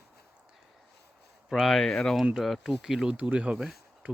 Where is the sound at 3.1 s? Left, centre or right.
Centre.